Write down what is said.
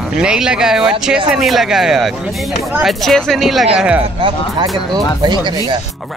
नहीं लगा है, अच्छे से नहीं लगा है आज, अच्छे से नहीं लगा है। आप उठा के तो वही करेगा।